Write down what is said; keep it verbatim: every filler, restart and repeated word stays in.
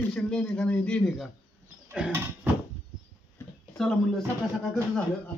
Tension लेणे का नाही देणे का. चला म्हणलं, सकाळ सकाळ कसं झालं.